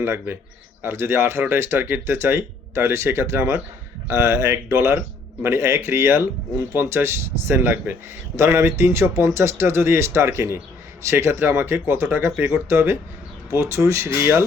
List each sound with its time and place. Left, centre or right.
0.0 s speech: right
4.1 s speech: right
4.9 s speech: right